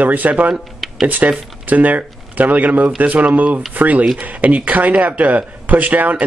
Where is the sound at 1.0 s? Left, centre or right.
Right.